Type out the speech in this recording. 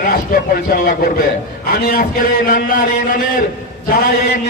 রাষ্ট্র পরিচালনা করবে। আমি আজকের এই নান্নার ইউনিয়নের যারা এই